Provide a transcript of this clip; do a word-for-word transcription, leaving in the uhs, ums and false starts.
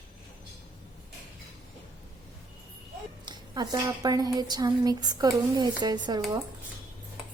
आता आपण हे छान मिक्स करून घ्यायचं आहे सर्व.